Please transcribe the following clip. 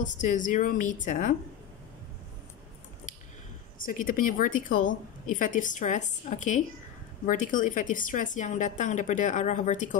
To 0 meter. So kita punya vertical effective stress, okay, vertical effective stress yang datang daripada arah vertical.